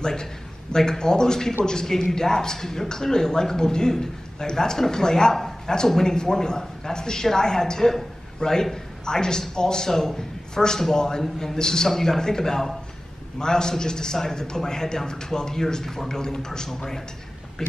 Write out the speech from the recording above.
Like all those people just gave you daps, you're clearly a likable dude. Like that's gonna play out. That's a winning formula. That's the shit I had too, right? I just also, first of all, and this is something you gotta think about, I also just decided to put my head down for 12 years before building a personal brand.